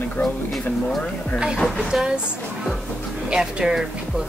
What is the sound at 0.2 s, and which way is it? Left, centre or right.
Speech, left.